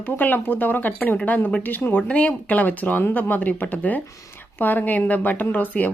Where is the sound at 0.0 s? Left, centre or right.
Left.